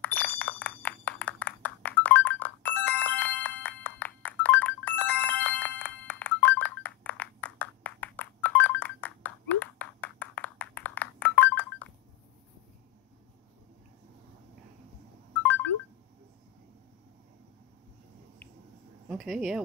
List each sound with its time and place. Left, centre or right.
0.0 s a sound: centre
15.3 s ringtone: centre
19.0 s speech: centre